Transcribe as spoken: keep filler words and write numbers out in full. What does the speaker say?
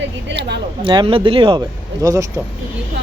ঘি দিলে ভালো। এমনি দিলেই হবে, যথেষ্ট। ঘি।